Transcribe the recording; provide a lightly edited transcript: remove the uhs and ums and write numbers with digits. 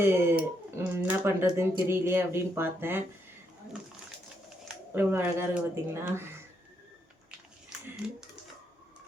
என்ன பண்ணுறதுன்னு தெரியலையே அப்படின்னு பார்த்தேன். எவ்வளோ அழகாக இருக்குது பார்த்தீங்களா?